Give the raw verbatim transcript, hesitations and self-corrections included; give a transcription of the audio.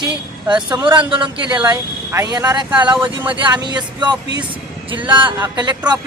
अ, समोर आंदोलन केलेलं आहे आणि येणाऱ्या कालावधीमध्ये आम्ही S P office, जिल्हा अ, कलेक्टर ऑफिस.